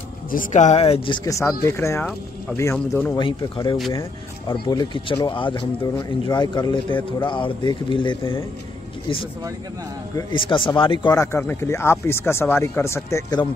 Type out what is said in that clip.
जिसके साथ देख रहे हैं आप, अभी हम दोनों वहीं पे खड़े हुए हैं और बोले कि चलो आज हम दोनों एंजॉय कर लेते हैं थोड़ा और देख भी लेते हैं कि इसका सवारी कौरा करने के लिए आप इसका सवारी कर सकते हैं। एकदम।